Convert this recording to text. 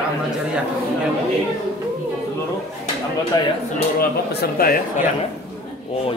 Amal jariah. Ya, bagi seluruh anggota ya, seluruh apa peserta ya sekarang ya. Oh.